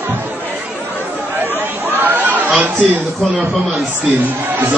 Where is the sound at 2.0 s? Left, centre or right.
Right.